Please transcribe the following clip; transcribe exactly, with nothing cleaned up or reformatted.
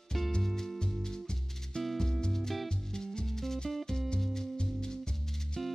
(no speech)